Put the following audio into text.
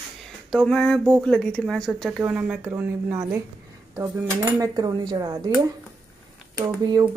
तो मैं भूख लगी थी, मैं सोचा क्यों ना मैकरोनी बना ले। तो अभी मैंने मैकरोनी चढ़ा दी है। तो अभी ये।